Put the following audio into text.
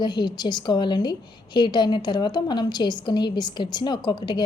Heat చేసుకోవాలండి. Heat అయిన తర్వాత మనం చేసుకునే ఈ బిస్కెట్స్ని ఒక్కొక్కటిగా.